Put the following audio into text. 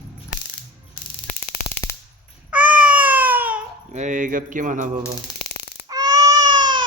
ए गपकी म्हणा बाबा.